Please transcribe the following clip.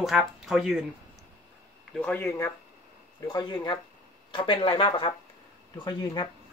ครับเขายืน ดูเขายืนครับ ดูเขายืนครับเขาเป็นอะไรมากปะครับ ดูเขายืนครับ